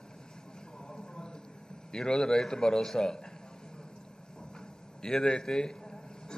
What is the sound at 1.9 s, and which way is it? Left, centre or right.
A man's voice, centre.